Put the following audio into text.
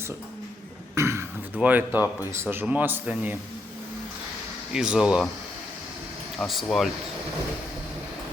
В два етапи: і сажомасляні, і зола. Асфальт.